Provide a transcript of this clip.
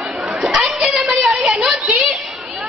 ಅಂಜದ ಮನೆಯೊಳಗೆ ನುಗ್ಗಿ.